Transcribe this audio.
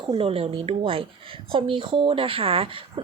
คุณเร็วๆนี้ด้วย คนมีคู่นะคะคุณ